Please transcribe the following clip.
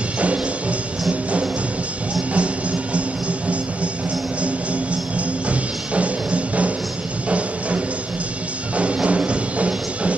(no speech)